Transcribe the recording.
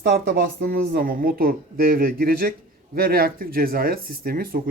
Start'a bastığımız zaman motor devreye girecek ve reaktif cezaya sistemi sokacak.